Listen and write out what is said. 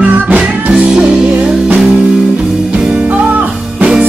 I've been singing. Oh, it's